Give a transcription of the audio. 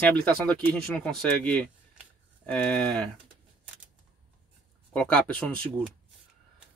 Sem habilitação daqui a gente não consegue colocar a pessoa no seguro.